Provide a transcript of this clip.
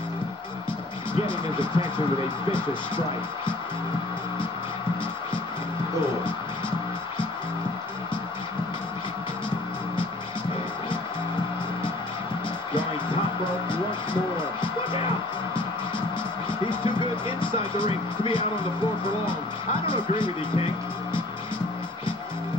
Getting his attention with a vicious strike. Oh. Going top rope once more. Look out! He's too good inside the ring to be out on the floor for long. I don't agree with you, King.